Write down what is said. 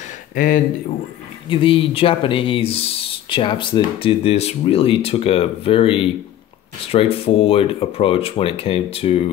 And the Japanese chaps that did this really took a very straightforward approach when it came to